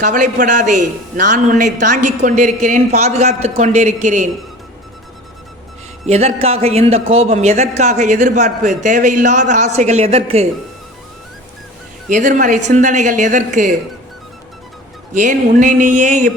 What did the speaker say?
கவலைப்படாதே, நான் உன்னை தாங்கிக் கொண்டிருக்கிறேன், பாதுகாத்து கொண்டிருக்கிறேன். எதற்காக இந்த கோபம்? எதற்காக எதிர்பார்ப்பு? தேவையில்லாத ஆசைகள் எதற்கு? எதிர்மறை சிந்தனைகள் எதற்கு? ஏன் உன்னை நீயே?